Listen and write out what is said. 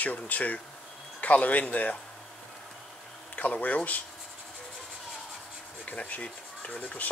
Children to colour in their colour wheels. You can actually do a little.